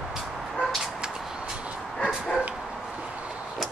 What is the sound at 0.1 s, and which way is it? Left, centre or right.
Vehicle, centre.